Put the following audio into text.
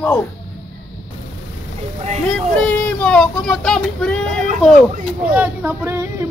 Mi primo, ¿cómo está mi primo? Primo. Primo.